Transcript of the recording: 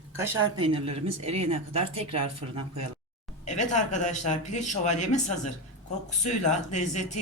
Kaşar peynirlerimiz eriyene kadar tekrar fırına koyalım. Evet arkadaşlar, piliç şövalyemiz hazır. Kokusuyla, lezzeti.